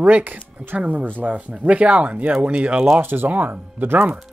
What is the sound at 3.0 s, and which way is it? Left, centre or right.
Speech, right.